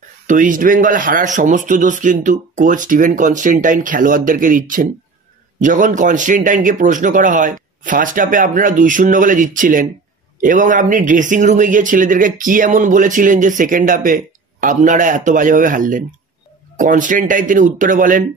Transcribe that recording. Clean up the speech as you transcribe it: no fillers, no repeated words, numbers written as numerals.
তো ইস্টবেঙ্গল হারার সমস্ত দোষ কিন্তু কোচ স্টিভেন কনস্টেন্টাইন খেলোয়াড়দেরকে দিচ্ছেন। যখন কনস্টেন্টাইনকে প্রশ্ন করা হয়, ফার্স্ট হাফে আপনারা 2-0 গোলে জিতছিলেন এবং আপনি ড্রেসিং রুমে গিয়ে ছেলেদেরকে কি এমন বলেছিলেন যে সেকেন্ড হাফে আপনারা এত বাজেভাবে হারলেন, কনস্টেন্টাইন তিনি উত্তরে বলেন,